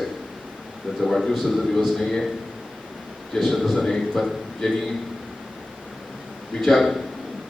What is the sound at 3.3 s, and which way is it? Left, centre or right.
A man's voice, centre.